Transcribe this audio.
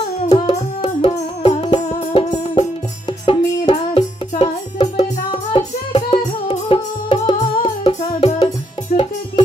मेरा सास विनाश करो, सब सुख।